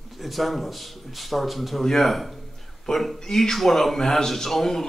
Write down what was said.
It's endless. It starts until you. Yeah, but each one of them has its own little.